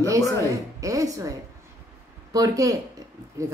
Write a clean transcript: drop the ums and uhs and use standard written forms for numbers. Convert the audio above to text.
Eso es, eso es. ¿Por qué?